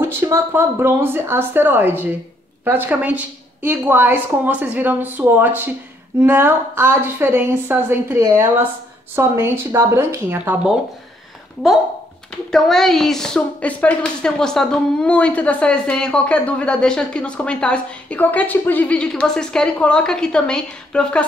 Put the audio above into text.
Última com a Bronze Asteroid. Praticamente iguais, como vocês viram no swatch. Não há diferenças entre elas, somente da branquinha, tá bom? Bom, então é isso. Eu espero que vocês tenham gostado muito dessa resenha. Qualquer dúvida, deixa aqui nos comentários. E qualquer tipo de vídeo que vocês querem, coloca aqui também pra eu ficar